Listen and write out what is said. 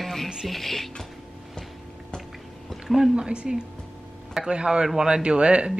Let me see. Come on, let me see. Exactly how I would want to do it.